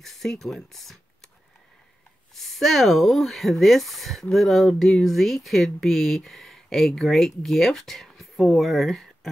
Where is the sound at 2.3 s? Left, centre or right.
Centre.